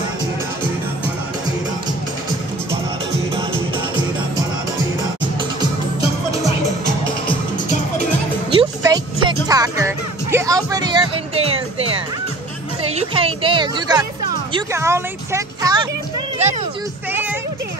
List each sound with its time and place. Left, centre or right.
8.5 s music: centre
12.9 s a woman's voice: centre
17.1 s music: centre